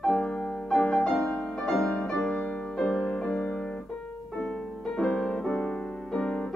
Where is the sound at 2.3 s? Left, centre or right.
Left.